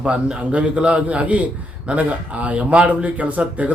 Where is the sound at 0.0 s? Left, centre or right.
Right.